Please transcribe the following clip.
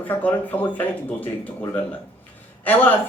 করেন, সমস্যা নেই, কিন্তু অতিরিক্ত করবেন না। এবার।